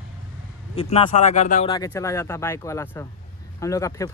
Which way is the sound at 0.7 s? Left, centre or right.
Left.